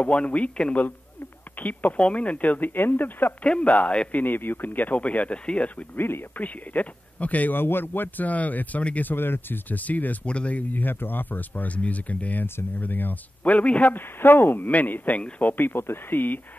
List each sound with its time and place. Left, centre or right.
0.0 s speech: left
1.6 s speech: left
3.4 s speech: left
4.1 s speech: left
5.9 s speech: left
6.4 s speech: left
7.5 s speech: left
9.1 s speech: left
10.7 s speech: left
12.4 s speech: left
12.8 s speech: left
13.9 s speech: left
14.7 s speech: left
15.5 s speech: left